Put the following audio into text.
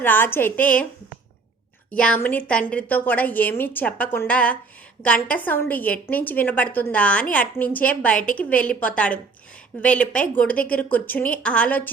రాజు అయితే యామిని తండ్రితో కూడా ఏమీ చెప్పకుండా గంట సౌండ్ ఎట్నుంచి వినబడుతుందా అని అట్నుంచే బయటికి వెళ్ళిపోతాడు. వెళ్ళిపోయి గుడి దగ్గర కూర్చుని.